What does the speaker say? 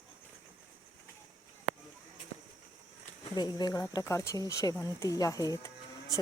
वेगवेगळ्या प्रकारचे शेवंती आहेत.